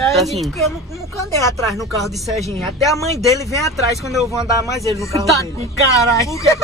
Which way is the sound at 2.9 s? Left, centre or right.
Centre.